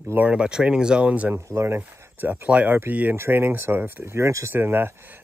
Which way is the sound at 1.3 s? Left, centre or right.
Right.